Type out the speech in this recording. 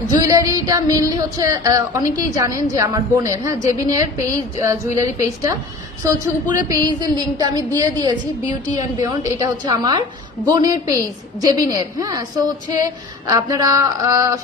জুয়েলারিটা mainly হচ্ছে অনেকেই জানেন যে আমার বোনের, হ্যাঁ, জেবিনের পেজ, জুয়েলারি পেজটা। সো হচ্ছে উপরে পেজের লিঙ্কটা আমি দিয়ে দিয়েছি, beauty and beyond, এটা হচ্ছে আমার বোনের পেজ জেবিনের, হ্যাঁ। সো হচ্ছে আপনারা